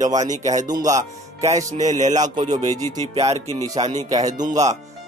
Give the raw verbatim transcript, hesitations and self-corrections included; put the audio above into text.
रवानी कह दूंगा। कैश ने लैला को जो भेजी थी प्यार की निशानी कह दूंगा।